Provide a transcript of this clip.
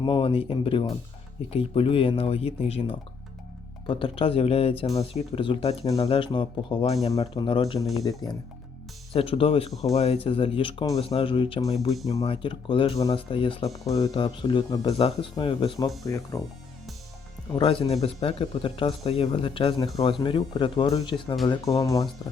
Деформований ембріон, який полює на вагітних жінок. Потерча з'являється на світ в результаті неналежного поховання мертвонародженої дитини. Це чудовисько ховається за ліжком, виснажуючи майбутню матір, коли ж вона стає слабкою та абсолютно беззахисною, висмоктує кров. У разі небезпеки потерча стає величезних розмірів, перетворюючись на великого монстра.